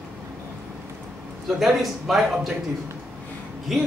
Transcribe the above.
So that is my objective. Give.